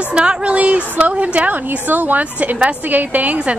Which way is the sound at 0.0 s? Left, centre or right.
Centre.